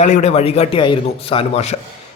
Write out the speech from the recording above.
മലയാളിയുടെ വഴികാട്ടിയായിരുന്നു സാനുമാഷ്.